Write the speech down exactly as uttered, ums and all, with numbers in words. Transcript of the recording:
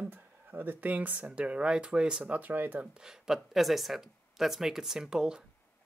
uh, the things, and there are right ways and not right. And but as I said, let's make it simple.